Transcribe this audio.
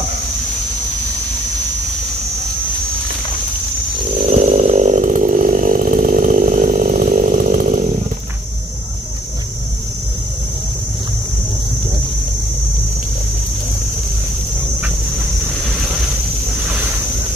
(no speech)